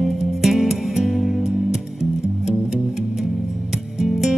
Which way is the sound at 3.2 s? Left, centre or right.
Centre.